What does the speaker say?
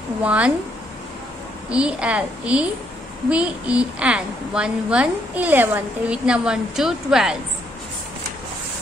1 ELEVEN, 1 1 11. તેવી રીતના 1 2 12.